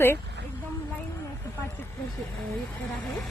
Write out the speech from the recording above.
एकदम line 5 acre आहे.